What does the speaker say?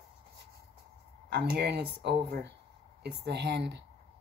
I'm hearing it's over. It's the end.